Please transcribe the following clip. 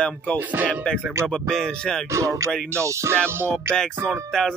Them go. Snapbacks like rubber bands, yeah, you already know. Snap more backs on 1,000.